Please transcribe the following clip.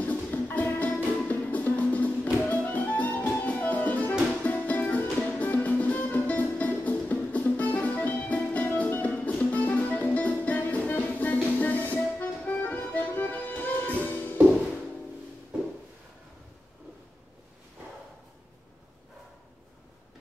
(no speech)